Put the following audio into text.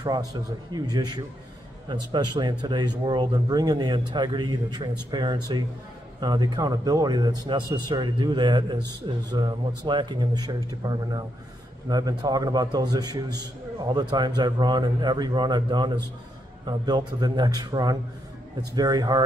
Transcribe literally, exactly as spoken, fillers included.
Trust is a huge issue, especially in today's world, and bringing the integrity, the transparency, uh, the accountability that's necessary to do that is, is um, what's lacking in the Sheriff's Department now. And I've been talking about those issues all the times I've run, and every run I've done is uh, built to the next run. It's very hard.